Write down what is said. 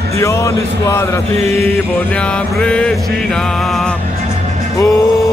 Di ogni squadra ti vogliamo regina. Oh.